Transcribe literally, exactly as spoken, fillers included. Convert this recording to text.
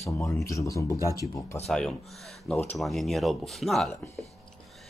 Są może niektórzy, bo są bogaci, bo wpłacają na utrzymanie nierobów. No ale.